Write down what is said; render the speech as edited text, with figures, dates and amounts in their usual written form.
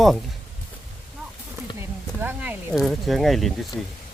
เนาะสิเล่นเชื้อง่ายเลย เออเชื้อง่ายหลินที่สี่